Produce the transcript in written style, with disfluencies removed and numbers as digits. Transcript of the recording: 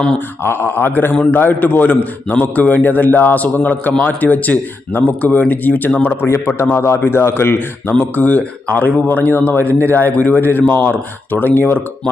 ആഗ്രഹമുണ്ടായിട്ട് പോലും നമുക്ക് വേണ്ടി അതെല്ലാ സുഖങ്ങളൊക്കെ മാറ്റിവെച്ച് നമുക്ക് വേണ്ടി ജീവിച്ച നമ്മുടെ പ്രിയപ്പെട്ട മാതാപിതാക്കൾ, നമുക്ക് അറിവ് പറഞ്ഞു തന്ന വരണ്യരായ ഗുരുവര്യന്മാർ തുടങ്ങിയവർ.